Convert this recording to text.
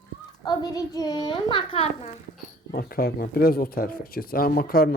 O biri gün makarna. Makarna. Biraz o tərəfə keç. Ha, makarna.